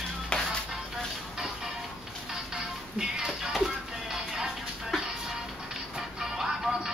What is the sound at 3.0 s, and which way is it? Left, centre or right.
Music, centre.